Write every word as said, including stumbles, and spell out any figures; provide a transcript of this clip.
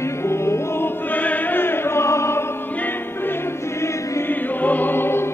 Ut erat in principio.